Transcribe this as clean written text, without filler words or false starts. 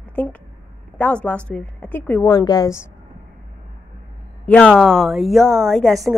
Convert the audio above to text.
I think that was last wave. I think we won, guys. Yeah, you guys sing.